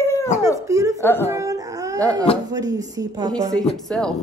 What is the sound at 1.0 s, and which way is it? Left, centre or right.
Speech, centre.